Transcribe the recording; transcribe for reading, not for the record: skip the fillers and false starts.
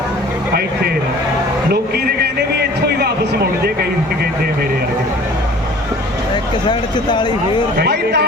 ایتھے لوکی تے کہندے وی ایتھوں ہی واپس مڑ جے، کئی تے کہندے میرے ورگے۔ اک سائیڈ 44 فیر۔ بائی۔